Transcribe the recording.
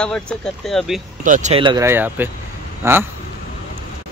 फटाफट से करते हैं अभी तो अच्छा ही लग रहा है यहाँ पे। हाँ।